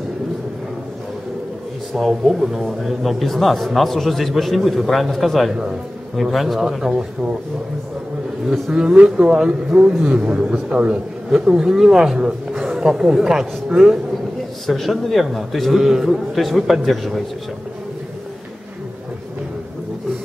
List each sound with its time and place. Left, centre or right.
2.0 s a man's voice: centre
8.5 s a man's voice: centre
11.2 s a man's voice: centre
14.7 s a man's voice: centre